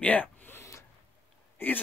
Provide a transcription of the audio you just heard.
Yeah. He's